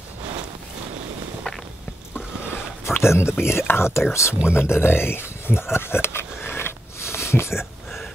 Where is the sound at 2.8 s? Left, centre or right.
Left.